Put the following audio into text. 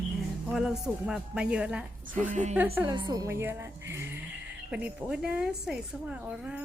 เพราะว่าเราสูงมาเยอะละ ใช่ใช่ เราสูงมาเยอะละ วันนี้โอ้ยหน้าใสสว่างออร่า